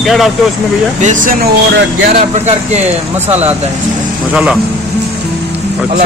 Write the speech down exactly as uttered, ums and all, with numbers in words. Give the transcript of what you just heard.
क्या डालते हो इसमें भैया? बेसन और ग्यारह प्रकार के मसाला आता है इसमें। मसाला। अच्छा।